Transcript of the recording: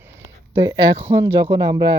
তো এখন যখন আমরা